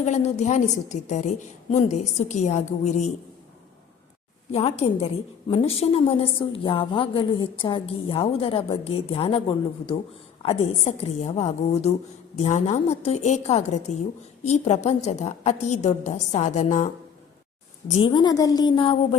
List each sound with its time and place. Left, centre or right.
0.0 s a woman's voice: left
4.5 s a woman's voice: left
17.8 s a woman's voice: left